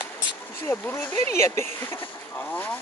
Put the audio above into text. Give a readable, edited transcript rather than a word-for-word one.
そや、ブルーベリーやって。あ。